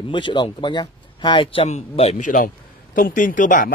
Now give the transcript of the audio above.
Triệu đồng các bác nhá, 270 triệu đồng. Thông tin cơ bản.